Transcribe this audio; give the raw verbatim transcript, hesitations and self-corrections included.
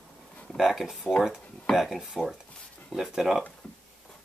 Back and forth, back and forth. Lift it up.